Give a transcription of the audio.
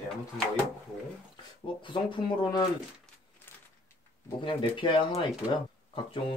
네, 아무튼 뭐 이렇고, 뭐 구성품으로는 뭐 그냥 네피아 하나 있고요. 각종.